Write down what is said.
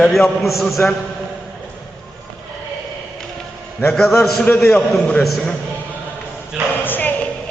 Yapmışsın sen. Ne kadar sürede yaptın bu resmi? Şey.